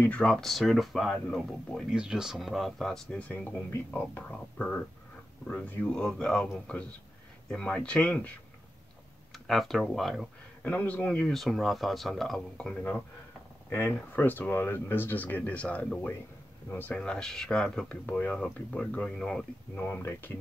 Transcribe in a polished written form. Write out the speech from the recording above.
Dropped Certified Lover Boy. These are just some raw thoughts. This ain't gonna be a proper review of the album because it might change after a while. And I'm just gonna give you some raw thoughts on the album coming out. And first of all, let's just get this out of the way. You know what I'm saying? Like, subscribe, help your boy out, help your boy grow. You know I'm that kid.